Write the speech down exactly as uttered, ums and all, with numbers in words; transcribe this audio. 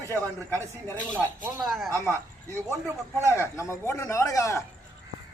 என்று கடைசி நிறைவு நாள். உண்மைதாங்க. ஆமா, இது போன்ற பற்பல நம்ம போன்ற நாடக.